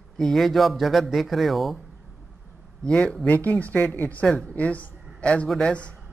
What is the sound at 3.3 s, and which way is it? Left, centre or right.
Speech, left.